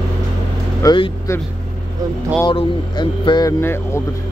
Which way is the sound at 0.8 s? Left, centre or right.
Centre.